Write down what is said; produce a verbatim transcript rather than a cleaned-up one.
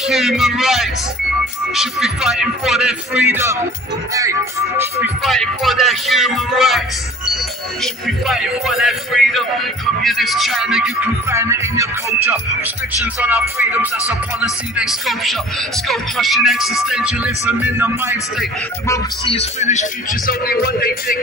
Human rights. Should be fighting for their freedom. Hey, should be fighting for their human rights. Should be fighting for their freedom. Communist China, you can find it in your culture. Restrictions on our freedoms, that's a policy they sculpture. Skull crushing existentialism in the mind state. Democracy is finished, future's only what they dictate.